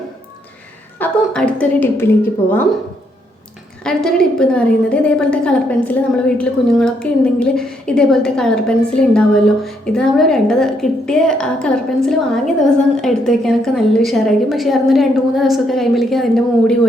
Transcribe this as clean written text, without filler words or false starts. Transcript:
അപ്പം അടുത്തൊരു ടിപ്പിലേക്ക് പോവാം. അടുത്തൊരു ടിപ്പ് എന്ന് പറയുന്നത് ഇതേപോലത്തെ കളർ പെൻസിൽ നമ്മുടെ വീട്ടിൽ കുഞ്ഞുങ്ങളൊക്കെ ഉണ്ടെങ്കിൽ ഇതേപോലത്തെ കളർ പെൻസിൽ ഉണ്ടാവുമല്ലോ. ഇത് നമ്മൾ കിട്ടിയ ആ കളർ പെൻസിൽ വാങ്ങിയ ദിവസം എടുത്ത് വയ്ക്കാനൊക്കെ നല്ല ഉഷാറായിരിക്കും. പക്ഷേ അന്ന് 2-3 ദിവസമൊക്കെ കഴിയുമ്പോഴേക്കും അതിന്റെ മൂടി പോയി.